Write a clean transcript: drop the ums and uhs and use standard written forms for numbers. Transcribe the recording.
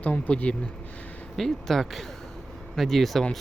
Тому подібне. І так, надіюся, вам.